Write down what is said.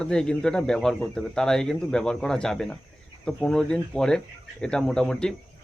থেকে কিন্তু এটা ব্যবহার করতে হবে, তার আগে কিন্তু ব্যবহার করা যাবে না। তো 15 দিন পরে এটা মোটামুটি।